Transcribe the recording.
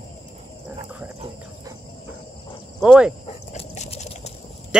Ah, crap, here it comes. Go away.